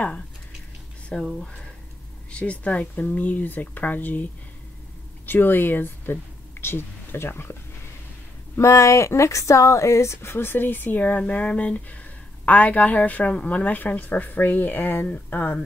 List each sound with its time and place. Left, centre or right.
1.1 s speech: centre
2.3 s a woman's voice: left
8.5 s a woman's voice: left